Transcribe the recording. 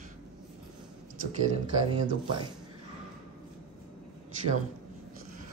Tô querendo carinha do pai. Te amo.